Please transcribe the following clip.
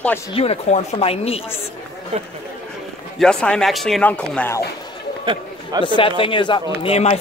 Plush unicorn for my niece. Yes, I'm actually an uncle now. The sad thing is, me and my